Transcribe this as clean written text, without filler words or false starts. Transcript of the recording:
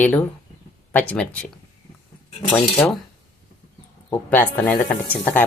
పచ్చిమిర్చి, కొంచెం ఉప్పు వేస్తాను, ఎందుకంటే చింతకాయ.